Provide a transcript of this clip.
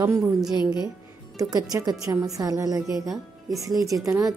कम भूंजेंगे तो कच्चा कच्चा मसाला लगेगा, इसलिए जितना।